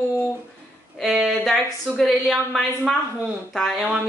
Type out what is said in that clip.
Dark Sugar, ele é mais marrom, tá? É uma